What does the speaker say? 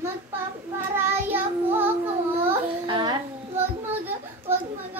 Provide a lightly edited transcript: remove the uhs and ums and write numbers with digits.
Magpaparaya po ako. At? Wag mag.